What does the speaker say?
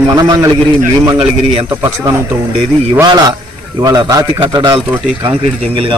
మన మంగళగిరి, మీ మంగళగిరి ఎంత పచ్చదనంతో ఉండేది, ఇవాళ రాతి కట్టడాలతోటి కాంక్రీట్ జంగిల్గా.